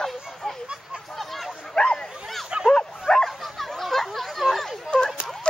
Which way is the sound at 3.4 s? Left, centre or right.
Centre.